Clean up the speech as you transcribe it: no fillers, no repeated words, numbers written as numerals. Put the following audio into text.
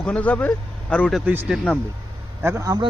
ওখানে যাবে আর ওইটা তো স্টেট নামবে। এখন আমরা।